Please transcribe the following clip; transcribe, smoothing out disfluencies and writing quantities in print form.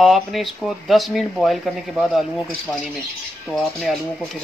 आपने इसको 10 minute boil करने के बाद आलूओं को इस पानी में, तो आपने आलूओं को फिर।